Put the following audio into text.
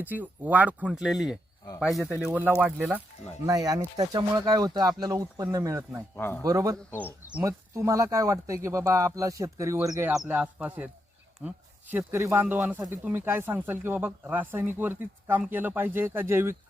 त्याची वाढ खुंटलेली आहे, पाहिजे त्या लेवलला वाढलेला नाही. नाही आणि त्याच्यामुळे काय होतं, आपल्याला उत्पन्न मिळत नाही. बरोबर? हो. मग तुम्हाला काय वाटतंय की बाबा आपला शेतकरी वर्ग आहे, आपल्या आसपास आहेत, हं? शेतकरी बांधवांसाठी तुम्ही काय सांगसाल की बाबा रासायनिक वरतीच काम केलं पाहिजे का जैविक?